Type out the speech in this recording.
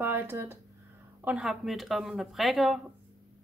Gearbeitet und habe mit einem Präger.